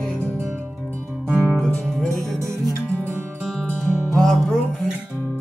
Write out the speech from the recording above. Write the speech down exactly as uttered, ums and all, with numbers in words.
'Cause I'm ready to be heartbroken.